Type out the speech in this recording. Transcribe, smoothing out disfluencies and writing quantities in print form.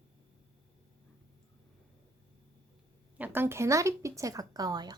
약간 개나리빛에 가까워요.